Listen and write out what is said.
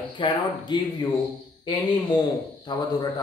I cannot give you any more. තව දුරටත්.